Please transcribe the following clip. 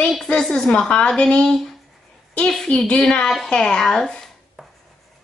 Think this is mahogany. If you do not have